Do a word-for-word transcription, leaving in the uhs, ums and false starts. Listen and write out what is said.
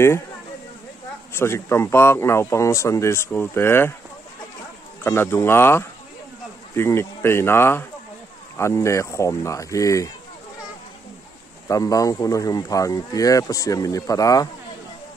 Sajik tampak naupang Sunday School te kanadunga picnic peina an ne khom na hi tambang huno hum phang pie pasiam mini para.